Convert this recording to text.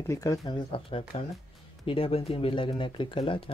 Click කරලා channel එක subscribe කරන්න. ඊට පස්සේ තියෙන bell icon එක ක්ලික් කරලා.